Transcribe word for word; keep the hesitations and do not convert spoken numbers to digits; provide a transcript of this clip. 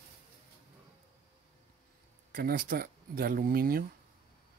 Canasta de aluminio.